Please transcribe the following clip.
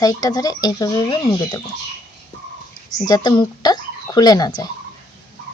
সাইডটা ধরে এইভাবে এইভাবে মুড়ে দেবো, যাতে মুখটা খুলে না যায়।